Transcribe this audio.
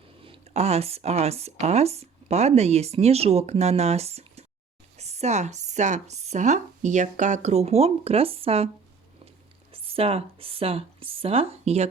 Ас, ас, ас, падає сніжок на нас. Са, са, са, яка кругом краса. Са, са, са,